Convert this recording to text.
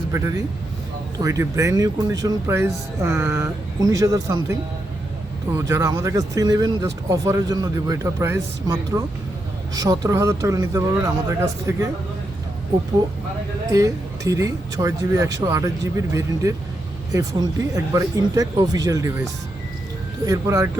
Battery. তো এটি brand new condition, price 19,000 something. তো যারা আমাদের কাছ থেকে নেবেন, জাস্ট অফারের জন্য দেবো এটা প্রাইস মাত্র 17,000 টাকা নিতে পারবেন আমাদের কাছ থেকে। ওপো A3 6 GB 128 জিবির ভেরিয়েন্টের এই ফোনটি একবারে intact official device. তো এরপর আরেকটি।